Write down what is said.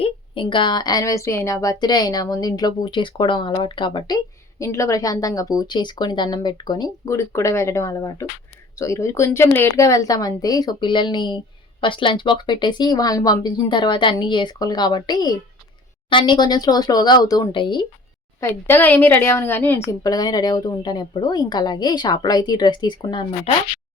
ఇంకా యానివర్సరీ అయినా బర్త్డే అయినా ముందు ఇంట్లో పూజ చేసుకోవడం అలవాటు కాబట్టి ఇంట్లో ప్రశాంతంగా పూజ చేసుకొని దండం పెట్టుకొని గుడికి కూడా వెళ్ళడం అలవాటు. సో ఈరోజు కొంచెం లేట్గా వెళ్తాం అంతే. సో పిల్లల్ని first lunch box పెట్టేసి వాళ్ళని పంపించిన తర్వాత అన్నీ చేసుకోవాలి కాబట్టి అన్నీ కొంచెం స్లో స్లోగా అవుతూ ఉంటాయి. పెద్దగా ఏమీ రెడీ అవ్వను కానీ నేను సింపుల్గానే రెడీ అవుతూ ఉంటాను ఎప్పుడు. ఇంకా అలాగే షాప్లో అయితే ఈ డ్రెస్ తీసుకున్నాను అనమాట.